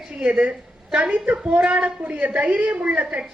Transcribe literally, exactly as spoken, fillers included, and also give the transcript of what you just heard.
எது, தனித்து போராடக்கூடிய தைரியம் உள்ள கட்சி.